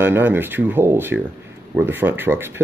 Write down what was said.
There's two holes here where the front truck's